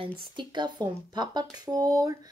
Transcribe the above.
Ein Sticker vom Paw Patrol.